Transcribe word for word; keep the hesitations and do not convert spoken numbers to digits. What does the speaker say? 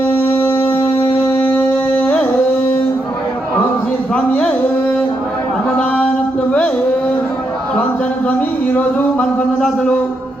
ఓం శ్రీ స్వామియే అన్నదాన ప్రభువే. స్వామి శరణం స్వామి. ఈరోజు మన అన్నదాతలు.